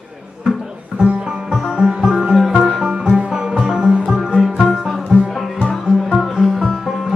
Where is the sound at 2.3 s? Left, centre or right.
Centre.